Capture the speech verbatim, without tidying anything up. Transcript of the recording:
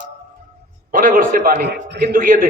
মনে করছে পানি, কিন্তু গিয়ে।